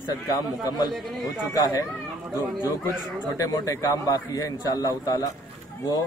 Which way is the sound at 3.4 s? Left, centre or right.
Left.